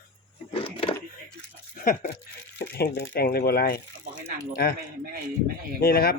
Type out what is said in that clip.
แต่งเลยบ่ไร เขาบอกให้นั่งลง อ่ะ ไม่ให้ นี่นะครับ